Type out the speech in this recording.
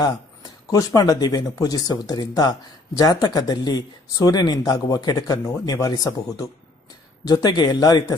ಕೂಷ್ಮಾಂಡ ದೇವಿಯನ್ನು ಪೂಜಿಸುವುದರಿಂದ ಜಾತಕದಲ್ಲಿ ಸೂರ್ಯನಿಂದಾಗುವ ಕೆಡುಕನ್ನು ನಿವಾರಿಸಬಹುದು. ಜೊತೆಗೆ ಎಲ್ಲ ರೀತಿಯ.